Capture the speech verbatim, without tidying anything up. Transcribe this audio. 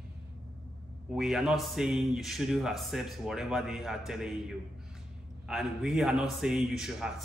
We are not saying you shouldn't accept whatever they are telling you. And we are not saying you should.